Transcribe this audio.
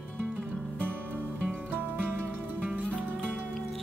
(no speech)